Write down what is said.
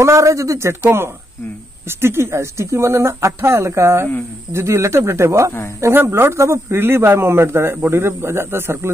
ᱚᱱᱟᱨᱮ ᱡᱩᱫᱤ ᱪᱮᱴᱠᱚᱢᱚᱜᱼᱟ, ᱥᱴᱤᱠᱤᱜᱼᱟ, ᱥᱴᱤᱠᱤ ᱢᱟᱱᱮ ᱱᱟᱜ ᱟᱴᱷᱟ ᱞᱮᱠᱟ ᱡᱩᱫᱤ ᱞᱮᱴᱮᱵ ᱞᱮᱴᱮᱵᱚᱜᱼᱟ, ᱮᱱᱠᱷᱟᱱ ᱵᱞᱟᱰ ᱛᱟᱵᱚ ᱯᱷᱨᱤᱞᱤ ᱵᱟᱭ ᱢᱩভᱢᱮᱱᱴ ᱫᱟᱲᱮᱭᱟᱜᱼᱟ, ᱵᱚᱰᱤ ᱨᱮ ᱟᱡᱟᱜ ᱛᱮ।